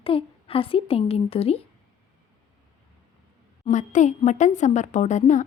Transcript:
ಮತ್ತು ಹಸಿ ತೆಂಗಿನ ತುರಿ ಮತ್ತು ಮಟನ್ ಸಾಂಬಾರು ಪೌಡರ್ನ.